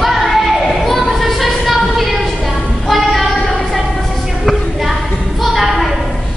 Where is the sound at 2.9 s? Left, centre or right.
Centre.